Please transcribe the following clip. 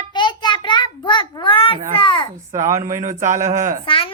આપણા ભગવાન અને આ શ્રાવણ મહિનો ચાલે હ. સાન.